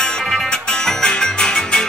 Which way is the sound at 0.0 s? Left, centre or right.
Centre.